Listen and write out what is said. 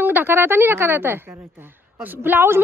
ढका रहता नहीं ढका रहता है? ब्लाउज।